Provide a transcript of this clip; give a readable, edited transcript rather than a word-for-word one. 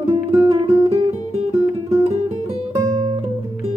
(no speech)